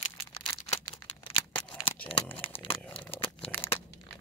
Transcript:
Damn it, they are open.